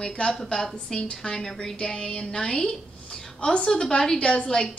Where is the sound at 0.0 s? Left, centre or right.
Left.